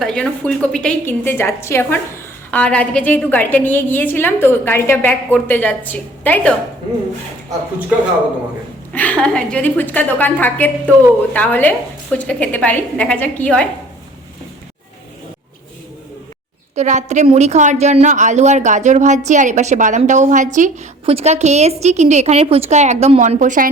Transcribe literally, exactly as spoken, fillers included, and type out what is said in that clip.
তাই জন্য ফুলকপিটাই কিনতে যাচ্ছি এখন। আর আজকে যেহেতু গাড়িটা নিয়ে গিয়েছিলাম, তো গাড়িটা ব্যাক করতে যাচ্ছি, তাই তো? হুম, আর ফুচকা খাওয়াবো তোমাকে। যদি ফুচকা দোকান থাকে তো তাহলে ফুচকা খেতে পারি, দেখা যাক কি হয়। তো রাত্রে মুড়ি খাওয়ার জন্য আলু আর গাজর ভাজছি, আর এপাশে বাদামটাও ভাজছি। ফুচকা খেয়ে এসেছি, কিন্তু এখানে ফুচকা একদম মন পোষায়।